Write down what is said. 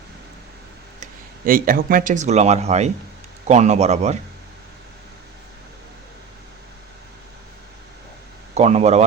এই একক ম্যাট্রিক্সগুলো আমার হয় কর্ণ বরাবর।